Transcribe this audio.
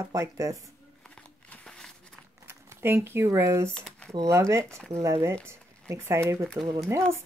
Up like this. Thank you, Rose. Love it. Love it. I'm excited with the little nails.